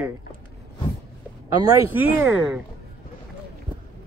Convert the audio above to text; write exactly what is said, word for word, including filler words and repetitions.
I'm right here.